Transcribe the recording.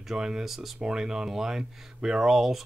Joining us this morning online. We are also